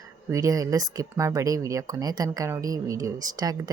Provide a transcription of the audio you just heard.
Video ಎಲ್ಲೂ skip ಮಾಡಬೇಡಿ, video ಕೊನೆ ತನಕ ನೋಡಿ. ವಿಡಿಯೋ ಇಷ್ಟ ಆಗಿದೆ.